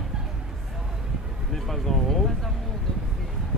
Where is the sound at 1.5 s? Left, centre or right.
Centre.